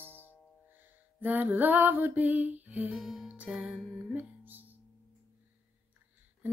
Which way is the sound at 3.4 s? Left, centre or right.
Centre.